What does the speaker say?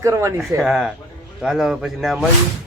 કરવાની છે. હા, તો હાલો પછી ના મળીએ.